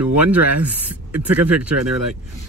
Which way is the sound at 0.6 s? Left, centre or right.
Right.